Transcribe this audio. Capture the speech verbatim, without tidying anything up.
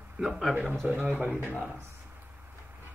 No, a ver, vamos a ver, no es válido nada más.